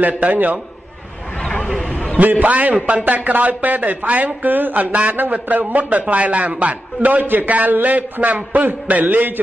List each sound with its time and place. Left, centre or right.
0.0 s speech: right
1.9 s a sound: left
2.1 s speech: right